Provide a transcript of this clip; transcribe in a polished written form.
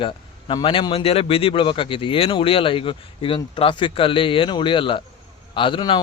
ನಮ್ಮ ಮನೆ ಮಂದಿ ಎಲ್ಲ ಬೀದಿಗೆ ಬೀಳ್ಬೇಕಾಕೈತಿ. ಏನು ಉಳಿಯಲ್ಲ ಈಗ. ಈಗಿನ ಟ್ರಾಫಿಕ್ಕಲ್ಲಿ ಏನು ಉಳಿಯಲ್ಲ. ಆದರೂ ನಾವು.